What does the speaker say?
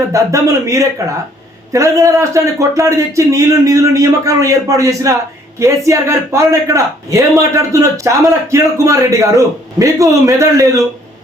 దద్దమ్మలు మీరెక్కడ? తెలంగాణ రాష్ట్రాన్ని కొట్లాడి తెచ్చి నీళ్లు నిధులు నియామకాలను ఏర్పాటు చేసిన కేసీఆర్ గారి పాలన ఎక్కడ? ఏం మాట్లాడుతున్నావు చామల కిరణ్ కుమార్ రెడ్డి గారు? మీకు మెదడు లేదు.